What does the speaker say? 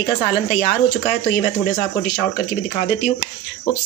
का सालन तैयार हो चुका है, तो ये मैं थोड़ा सा आपको डिश आउट करके भी दिखा देती हूँ।